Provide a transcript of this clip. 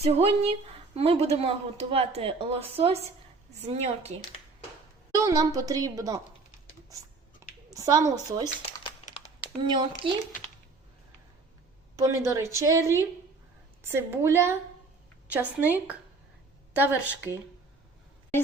Сьогодні ми будемо готувати лосось з ньокі. То нам потрібно сам лосось, ньокі, помідори черрі, цибуля, часник та вершки.